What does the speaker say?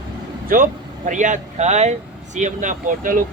જો ફરિયાદ થાય સીએમના પોર્ટલ.